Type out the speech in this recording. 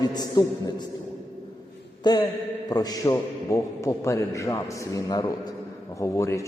Відступництво. Те, про що Бог попереджав свій народ, говорячи.